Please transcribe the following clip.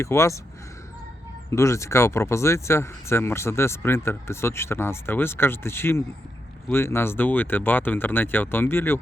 Вас дуже цікава пропозиція. Це Mercedes Sprinter 514. Ви скажете, чим ви нас здивуєте? Багато в інтернеті автомобілів.